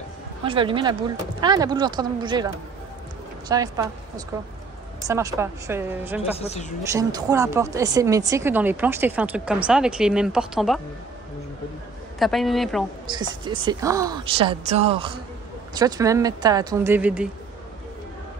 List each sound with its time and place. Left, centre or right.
0.5 s speech: right
5.0 s speech: centre
6.3 s speech: left
6.8 s speech: centre
12.2 s speech: centre
13.0 s a woman's voice: centre